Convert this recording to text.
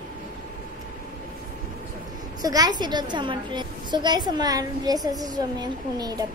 So guys, এটা হচ্ছে আমার dress. So guys, আমার আরো ড্রেস আছে, সো আমি এখন এটা।